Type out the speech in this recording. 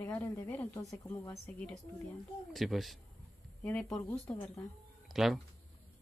Entregar el deber, entonces ¿cómo va a seguir estudiando? Sí, pues. Es de por gusto, ¿verdad? Claro.